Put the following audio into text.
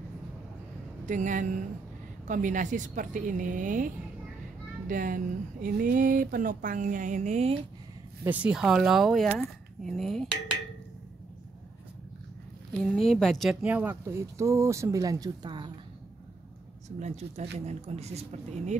Dengan kombinasi seperti ini, dan ini penopangnya ini besi hollow ya. Ini budgetnya waktu itu 9 juta. 9 juta dengan kondisi seperti ini.